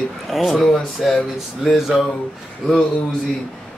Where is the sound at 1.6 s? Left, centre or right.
Centre.